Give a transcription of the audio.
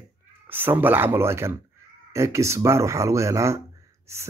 Sample camal waa kan. X bar waxaa lagu helaa.